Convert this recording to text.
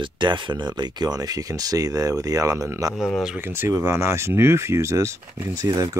It's definitely gone, if you can see there with the element. And then as we can see with our nice new fuses, you can see they've got